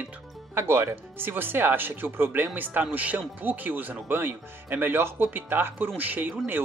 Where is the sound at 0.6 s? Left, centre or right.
Right.